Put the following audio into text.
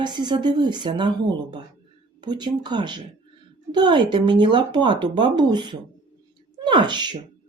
І задивився на голуба. Потім каже: "Дайте мені лопату, бабусю". "Нащо?"